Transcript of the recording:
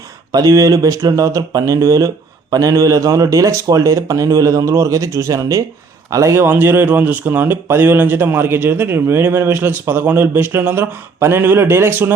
10,000, బెస్ట్లు ఉంటే మాత్రం 12,000, 12,500. డీలక్స్ క్వాలిటీ అయితే 12,500 వరకు అయితే చూశానండి. అలాగే 1081 చూసుకుందామండి. 10,000 నుంచి అయితే మార్కెట్ జరుగుతుంది. మీడియం బెస్ట్లు వచ్చి 11,000, బెస్ట్లు మాత్రం 12,000, డీలక్స్ ఉన్న.